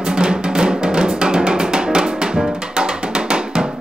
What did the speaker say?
(no speech)